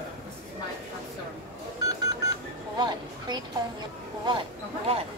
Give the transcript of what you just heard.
This is my concern. 1. Create phone 1 1.